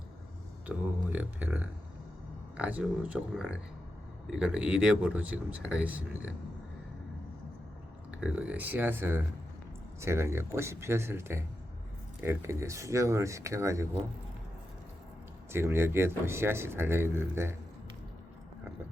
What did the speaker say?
또 옆에는 아주 조그만하게 이거는 이랩으로 지금 자라 있습니다. 그리고 이제 씨앗을 제가 이제 꽃이 피었을 때 이렇게 이제 수정을 시켜 가지고 지금 여기에도 씨앗이 달려 있는데 한번.